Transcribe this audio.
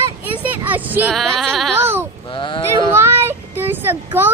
Is it a sheep? That's a goat. Then why there's a goat?